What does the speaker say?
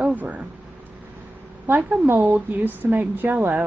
over. Like a mold used to make Jell-O,